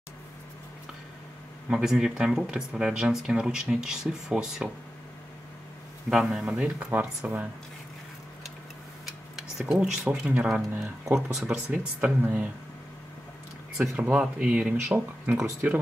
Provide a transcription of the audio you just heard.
Магазин VIPTime.ru представляет женские наручные часы Fossil. Данная модель кварцевая. Стекло у часов минеральное, корпус и браслет стальные. Циферблат и ремешок инкрустированы.